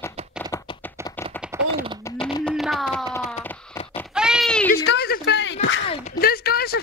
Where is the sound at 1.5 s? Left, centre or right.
Centre.